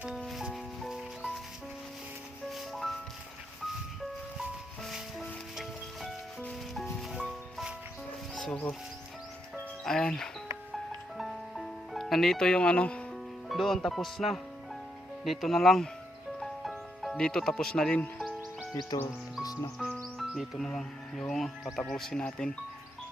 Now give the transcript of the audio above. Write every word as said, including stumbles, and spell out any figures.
So, ayan. Nandito yung ano, doon tapos na. Dito na lang. Dito tapos na din. Dito tapos na. Dito na lang yung tatapusin natin.